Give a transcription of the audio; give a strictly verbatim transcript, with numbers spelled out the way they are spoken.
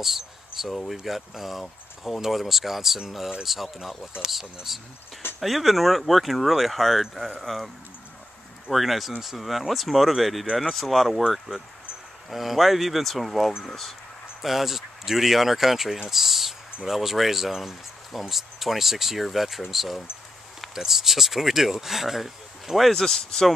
So we've got uh, the whole northern Wisconsin uh, is helping out with us on this. Mm-hmm. Now you've been wor- working really hard uh, um, organizing this event. What's motivated you? I know it's a lot of work, but uh, why have you been so involved in this? Uh, just duty on our country. That's what I was raised on. I'm almost twenty-six year veteran, so that's just what we do. Right. Why is this so